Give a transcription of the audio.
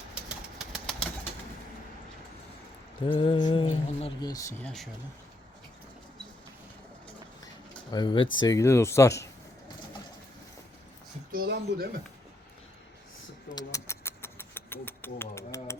Hayvanlar gelsin ya şöyle. Evet sevgili dostlar. Sıktı olan bu değil mi? Sıktı olan o abi. Ha.